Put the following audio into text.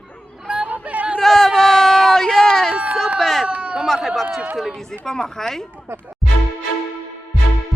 Brawo! Jest! Super! Pomachaj babci w telewizji, pomachaj.